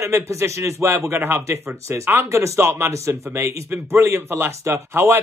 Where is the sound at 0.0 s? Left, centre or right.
Right.